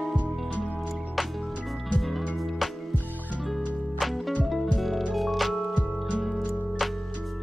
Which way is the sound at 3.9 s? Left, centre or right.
Centre.